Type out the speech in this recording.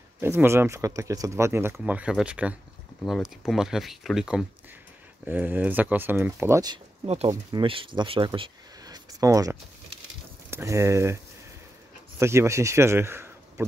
Więc możemy na przykład takie co 2 dni taką marcheweczkę, albo nawet i pół marchewki królikom zakwasonym podać. No to myśl zawsze jakoś wspomoże. Z takich właśnie świeżych